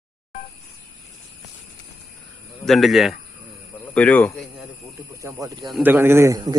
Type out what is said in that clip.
ഇതുണ്ടില്ലേ ഒരു.